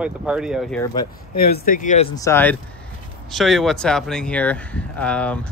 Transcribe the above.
Quite the party out here, but anyways, take you guys inside, show you what's happening here.